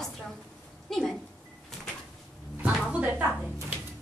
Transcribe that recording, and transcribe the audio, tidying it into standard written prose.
Nimeni. Am avut dreptate.